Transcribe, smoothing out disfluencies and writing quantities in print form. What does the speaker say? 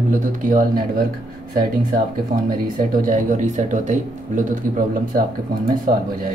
Bluetooth की all network settings आपके phone में रीसेट हो जाएगी और रीसेट होते ही ब्लूटूथ की प्रॉब्लम से आपके फ़ोन में सॉल्व हो जाएगी।